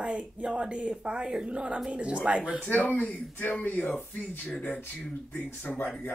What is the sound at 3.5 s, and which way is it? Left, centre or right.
Speech, left.